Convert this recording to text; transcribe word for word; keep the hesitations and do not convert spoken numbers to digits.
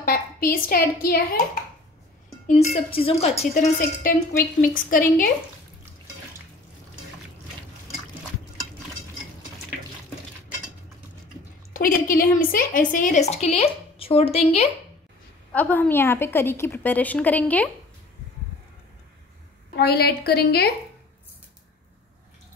Paste add किया है। इन सब चीज़ों को अच्छी तरह से एक time quick mix करेंगे। थोड़ी देर के लिए हम इसे ऐसे ही रेस्ट के लिए छोड़ देंगे। अब हम यहाँ पे करी की प्रिपरेशन करेंगे। ऑयल ऐड करेंगे।